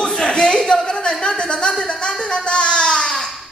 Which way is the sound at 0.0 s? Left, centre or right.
Left.